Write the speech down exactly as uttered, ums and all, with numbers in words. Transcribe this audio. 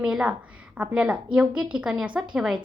मेला आपल्याला योग्य ठिकाणी असा ठेवायचा.